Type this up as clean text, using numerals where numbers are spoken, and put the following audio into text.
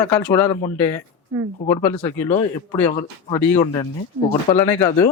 రకాలు చూడాలనుకుంటే కూకట్పల్లి సఖీలో ఎప్పుడు ఎవరు రెడీగా ఉండండి. కూకట్పల్లి అనే కాదు.